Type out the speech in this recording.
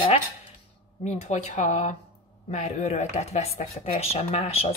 Mint hogyha már őröltet vesztek, tehát teljesen más az.